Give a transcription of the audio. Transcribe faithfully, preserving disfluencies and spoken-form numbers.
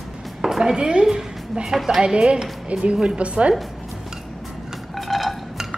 بعدين بحط عليه اللي هو البصل.